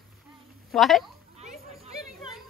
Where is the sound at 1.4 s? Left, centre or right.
Centre.